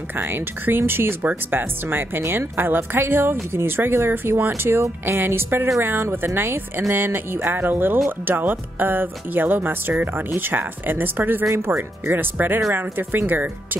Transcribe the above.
Kind. Cream cheese works best in my opinion. I love Kite Hill. You can use regular if you want to. And you spread it around with a knife, and then you add a little dollop of yellow mustard on each half. And this part is very important. You're gonna spread it around with your finger to